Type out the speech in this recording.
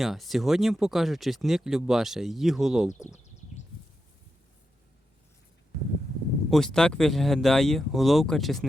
Сьогодні я покажу чесник Любаша, її головку. Ось так виглядає головка чесника.